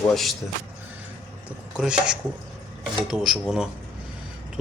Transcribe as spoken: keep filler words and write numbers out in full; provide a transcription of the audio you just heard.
Бачите таку кришечку для того, щоб воно.